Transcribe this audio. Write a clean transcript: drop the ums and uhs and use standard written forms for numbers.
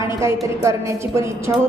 आणि काहीतरी करण्याची पण इच्छा होते.